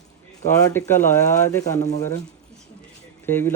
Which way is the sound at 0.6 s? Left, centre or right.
Centre.